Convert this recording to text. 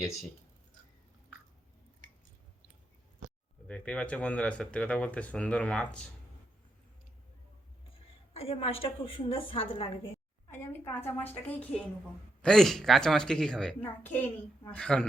দিয়েছি। দেখতেই পাচ্ছ বন্ধুরা, সত্যি কথা বলতে সুন্দর মাছ। আজ এই মাছটা খুব সুন্দর স্বাদ লাগবে। আজ আমি কাঁচা মাছটাকেই খেয়ে নেবো। এই কাঁচা মাছকে কি খাবে? না, খেয়ে নি মাছ।